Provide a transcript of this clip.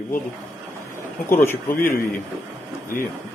Воду. Ну, коротше, провірю її і.